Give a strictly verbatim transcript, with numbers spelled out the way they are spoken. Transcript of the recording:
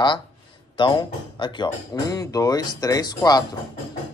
Então, aqui, ó, um, dois, três, quatro.